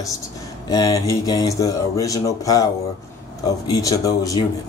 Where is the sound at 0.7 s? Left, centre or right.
Centre.